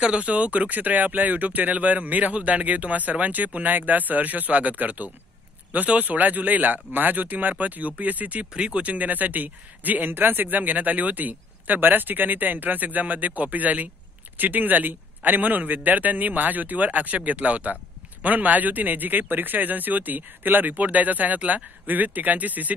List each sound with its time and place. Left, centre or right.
0.0 s speech: right